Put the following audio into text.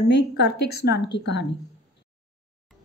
में कार्तिक स्नान की कहानी।